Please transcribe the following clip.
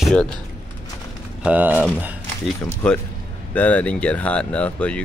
Shit. You can put that I didn't get hot enough, but you